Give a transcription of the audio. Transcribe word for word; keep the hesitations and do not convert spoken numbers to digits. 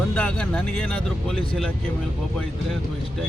ಬಂದಾಗ ನನಗೇನಾದರೂ ಪೊಲೀಸ್ ಇಲಾಖೆ ಮೇಲೆ ಕೋಪ ಇದ್ದರೆ ಅಥವಾ ಇಷ್ಟ.